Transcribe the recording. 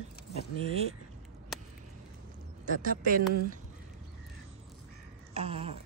แบบนี้ แต่ถ้าเป็น